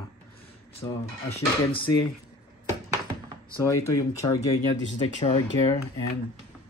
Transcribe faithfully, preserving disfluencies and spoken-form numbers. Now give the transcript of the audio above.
So as you can see, so ito yung charger niya. This is the charger and